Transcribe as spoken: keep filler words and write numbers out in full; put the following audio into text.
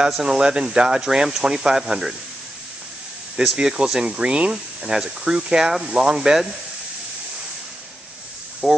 Eleven Dodge Ram twenty-five hundred. This vehicle's in green and has a crew cab, long bed, four.